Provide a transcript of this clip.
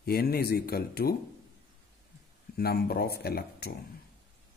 N is equal to number of electron.